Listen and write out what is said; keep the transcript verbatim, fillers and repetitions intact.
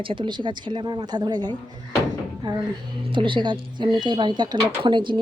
তুলসী গাছ খেলে আমার মাথা ধরে যায়। আর তুলসী গাছ এমনিতেই বাড়িতে একটা লক্ষণের জিনিস।